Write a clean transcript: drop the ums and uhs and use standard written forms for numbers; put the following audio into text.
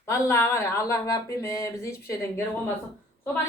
Vallahi var ya, Allah Rabbim bizi hiçbir şeyden geri koymasın. Sobanın